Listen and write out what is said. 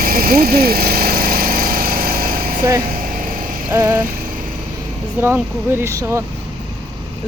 Гудить. Це зранку вирішила.